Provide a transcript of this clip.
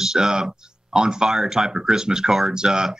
On fire type of Christmas cards.